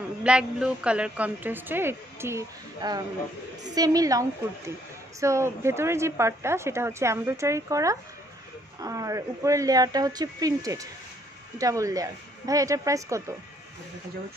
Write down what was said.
Black blue colour কন্ট্রাস্টে একটি semi long kurti. So ভেতরের যে পার্টটা সেটা হচ্ছে এমব্রয়ডারি করা, আর উপরের লেয়ারটা হচ্ছে printed double layer. ভাই, এটার প্রাইস কত?